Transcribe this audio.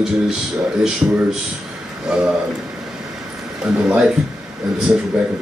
Issuers, and the like, and the Central Bank of